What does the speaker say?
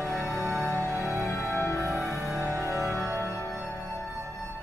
(no speech)